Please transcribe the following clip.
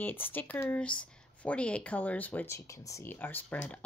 Stickers, 48 colors, which you can see are spread